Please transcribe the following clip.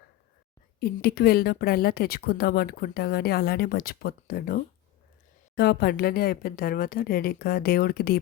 ఇంటికి వెళ్ళినప్పుడల్లా తెచ్చుకుందాం అనుకుంటా కానీ అలానే మర్చిపోతున్నాను. ఇంకా ఆ పనులన్నీ అయిపోయిన తర్వాత నేను ఇంకా దేవుడికి దీపం.